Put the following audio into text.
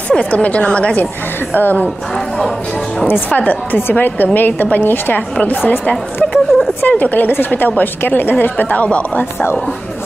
Să vezi când mergem la magazin. Deci, fată, ți se pare că merită banii ăștia, produsele astea? Stai că îți arăt eu că le găsești pe Taobao și chiar le găsești pe Taobao. Sau...